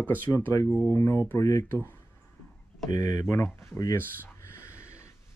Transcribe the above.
Ocasión traigo un nuevo proyecto. Bueno, hoy es